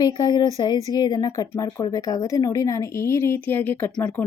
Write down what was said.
ಬೇಕಾಗಿರೋ ಸೈಜ್ಗೆ ಇದನ್ನು ಕಟ್ ಮಾಡ್ಕೊಳ್ಬೇಕಾಗುತ್ತೆ. ನೋಡಿ, ನಾನು ಈ ರೀತಿಯಾಗಿ ಕಟ್ ಮಾಡ್ಕೊಂಡು.